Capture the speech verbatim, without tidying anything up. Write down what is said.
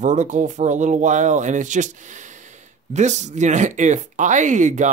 Vertical for a little while, and it's just this, you know, if I got